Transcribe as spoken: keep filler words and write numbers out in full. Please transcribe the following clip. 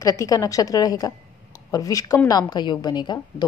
कृतिका नक्षत्र रहेगा और विष्कम्भ नाम का योग बनेगा।